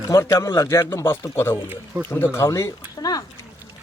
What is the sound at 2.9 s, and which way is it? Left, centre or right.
Speech, left.